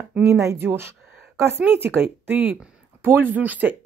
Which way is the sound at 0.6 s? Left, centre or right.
Right.